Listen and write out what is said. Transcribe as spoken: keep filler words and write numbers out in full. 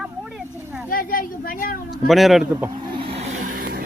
பணியாரம் எடுத்துப்பா.